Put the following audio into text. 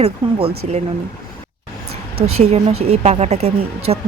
এরকম বলছিলেন উনি। তো সেই জন্য এই পাকাটাকে আমি যত্ন।